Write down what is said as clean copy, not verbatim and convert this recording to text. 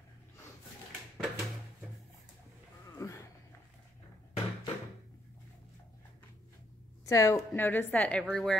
So notice that everywhere